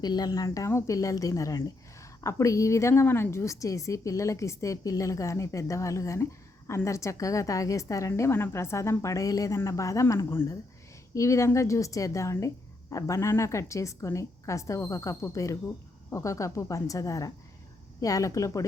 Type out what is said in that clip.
పిల్లల్ని అంటాము, పిల్లలు తినరండి. అప్పుడు ఈ విధంగా మనం జ్యూస్ చేసి పిల్లలకి ఇస్తే పిల్లలు కానీ పెద్దవాళ్ళు కానీ అందరు చక్కగా తాగేస్తారండి. మనం ప్రసాదం పడేయలేదన్న బాధ మనకు ఉండదు. ఈ విధంగా జ్యూస్ చేద్దామండి. బనానా కట్ చేసుకొని కాస్త ఒక కప్పు పెరుగు, ఒక కప్పు పంచదార, యాలకుల పొడి.